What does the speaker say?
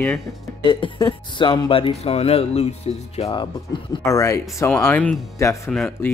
Somebody's gonna lose his job. Alright, so I'm definitely